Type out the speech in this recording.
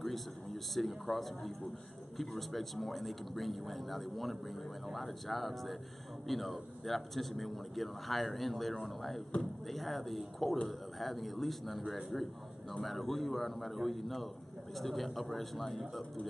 Degree, so when you're sitting across from people, people respect you more and they can bring you in. Now they want to bring you in. A lot of jobs that, you know, that I potentially may want to get on a higher end later on in life, they have a quota of having at least an undergrad degree. No matter who you are, no matter who you know, they still can't upper echelon you up through.